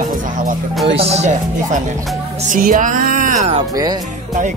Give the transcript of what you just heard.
Nggak usah khawatir. Ikutan aja ya eventnya. Siap ya. Baik.